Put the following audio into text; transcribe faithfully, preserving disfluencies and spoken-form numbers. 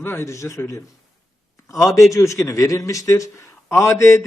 Da ayrıca söyleyelim. A B C üçgeni verilmiştir. A D.